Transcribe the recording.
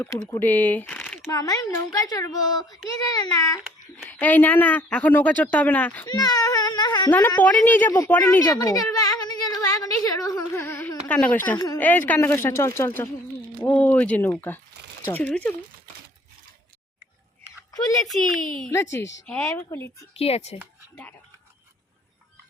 কুরকুরে। মামা, আমি নৌকা চড়বো, নিয়ে চলো না। এই না না, এখন নৌকা চড়তে হবে না। না না। না না, পরে নিয়ে যাবো, পরে নিয়ে যাবো। এখনই চড়বো, এখনই চড়বো, এখনই চড়বো। কান্না করিস না, এই কান্না করিস না, চল চল চল, ওই যে নৌকা, চল। চড়বো চড়বো। খুলেছি। খুলেছিস? হ্যাঁ, আমি খুলেছি। কি আছে? দাঁড়াও।